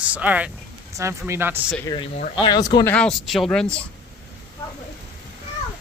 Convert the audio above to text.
All right, time for me not to sit here anymore. All right, let's go in the house, children's. Yeah. Probably.